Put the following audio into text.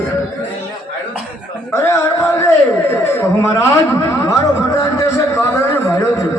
અરે હરપાલદેવ. કહો મહારાજ. મારો પ્રધાન કહેશે કે બાબરાને ભાડ્યો છે.